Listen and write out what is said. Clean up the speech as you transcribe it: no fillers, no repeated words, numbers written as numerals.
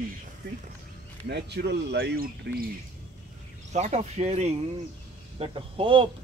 See, natural live trees. Sort of sharing that hope.